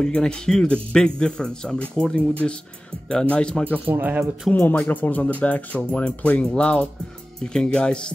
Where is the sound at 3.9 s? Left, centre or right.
Right.